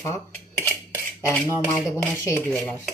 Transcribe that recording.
Yani normalde buna şey diyorlar.